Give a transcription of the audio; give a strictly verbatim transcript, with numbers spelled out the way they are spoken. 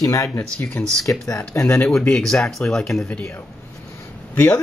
Magnets, you can skip that, and then it would be exactly like in the video. The other